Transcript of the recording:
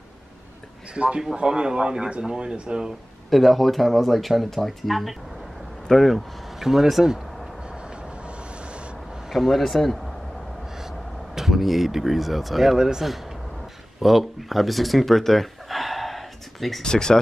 It's because people call me a lot and it gets annoying as hell. And that whole time I was like trying to talk to you. Daniel, come let us in. Come let us in. 28 degrees outside. Yeah, let us in. Well, happy 16th birthday. Success.